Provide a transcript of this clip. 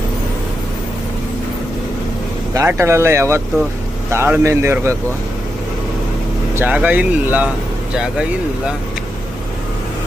ಘಾಟಲ್ಲೆಲ್ಲ ಯಾವತ್ತೂ ತಾಳ್ಮೆಯಿಂದ ಇರಬೇಕು. ಜಾಗ ಇಲ್ಲ, ಜಾಗ ಇಲ್ಲ.